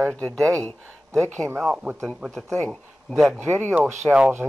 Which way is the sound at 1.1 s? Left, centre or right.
Centre.